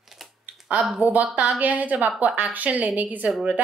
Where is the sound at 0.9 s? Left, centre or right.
Right.